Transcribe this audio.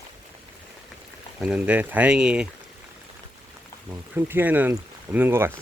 봤는데 다행히 뭐 큰 피해는 없는 것 같습니다.